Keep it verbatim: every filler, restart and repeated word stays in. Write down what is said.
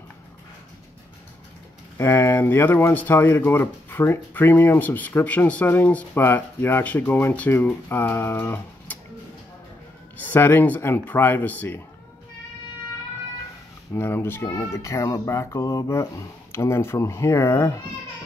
And the other ones tell you to go to pre premium subscription settings, but you actually go into uh, settings and privacy. And then I'm just gonna move the camera back a little bit. And then from here,